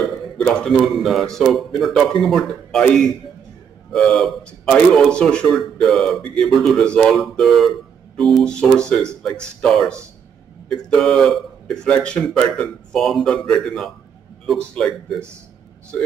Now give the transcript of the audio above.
Good afternoon. So, talking about eye, eye also should be able to resolve the two sources like stars. If the diffraction pattern formed on retina looks like this. So